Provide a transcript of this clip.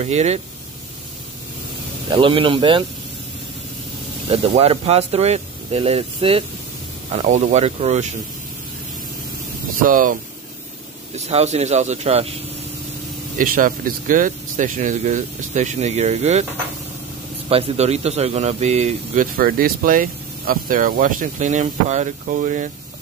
Overheated. The aluminum bent. Let the water pass through it. They let it sit, and all the water corrosion. So this housing is also trash. Each shaft is good, station is good, station gear good. Spicy Doritos are gonna be good for display after washing, cleaning, powder coating.